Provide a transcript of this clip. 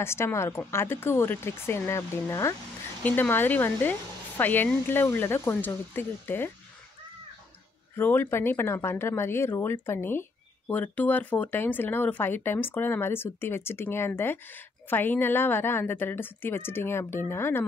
கஷ்டமாக இருக்கும். அதுக்கு ஒரு ட்ரிக்ஸ் என்ன அப்படின்னா, இந்த மாதிரி வந்து எண்டில் உள்ளதை கொஞ்சம் விற்றுக்கிட்டு ரோல் பண்ணி, இப்போ நான் பண்ணுற மாதிரியே ரோல் பண்ணி ஒரு 2 or 4 times இல்லைனா ஒரு 5 டைம்ஸ் கூட அந்த மாதிரி சுற்றி வச்சுட்டிங்க, அந்த ஃபைனலாக வர அந்த த்ரெட்டை சுற்றி வச்சுட்டிங்க அப்படின்னா நம்ம.